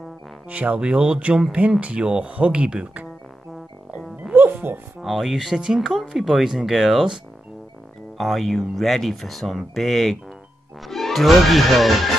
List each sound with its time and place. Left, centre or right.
0.5 s speech: right
0.7 s speech: centre
4.3 s music: right
5.0 s speech: centre
8.2 s speech: centre